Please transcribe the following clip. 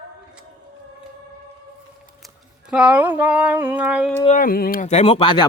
เขาก็ ใส่หมกปลาแซ่บ